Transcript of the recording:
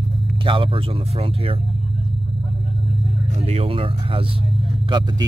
Calipers on the front here, and the owner has got the